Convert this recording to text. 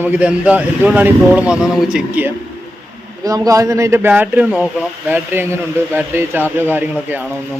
നമുക്കിത് എന്തുകൊണ്ടാണ് ഈ പ്രോബ്ലം വന്നത് നമുക്ക് ചെക്ക് ചെയ്യാം. ഇപ്പോൾ നമുക്ക് ആദ്യം തന്നെ ഇതിന്റെ ബാറ്ററി ഒന്ന് നോക്കണം. ബാറ്ററി എങ്ങനെയുണ്ട്, ബാറ്ററി ചാർജോ കാര്യങ്ങളൊക്കെ ആണോ എന്ന്.